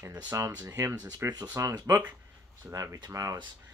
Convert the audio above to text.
in the Psalms and Hymns and Spiritual Songs book. So that'll be tomorrow's.